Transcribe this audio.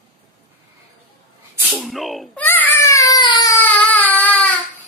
Oh no!